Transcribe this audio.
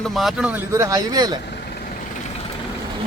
മാറ്റണമെന്നില്ല, ഇതൊരു ഹൈവേ അല്ലേ.